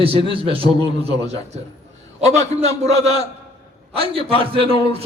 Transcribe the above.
Sesiniz ve soluğunuz olacaktır. O bakımdan burada hangi partiden olursa